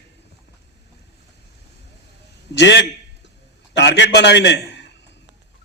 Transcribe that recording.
જે ટાર્ગેટ બનાવીને.